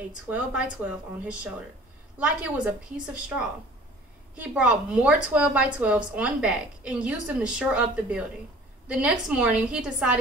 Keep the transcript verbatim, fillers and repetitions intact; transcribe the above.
A twelve by twelve on his shoulder, like it was a piece of straw. He brought more twelve by twelves on back and used them to shore up the building. The next morning, he decided.